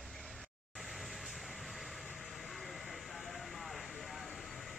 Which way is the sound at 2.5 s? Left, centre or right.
Centre.